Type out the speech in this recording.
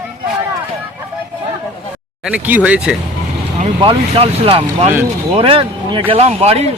এখানে কি হয়েছে? আমি বালু চালছিলাম, বালু ভরে নিয়ে গেলাম বাড়ি।